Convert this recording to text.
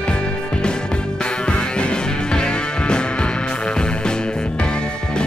(no speech)